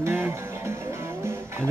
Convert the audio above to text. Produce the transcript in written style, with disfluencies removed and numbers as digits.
There. And